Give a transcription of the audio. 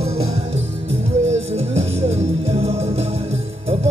Resolution.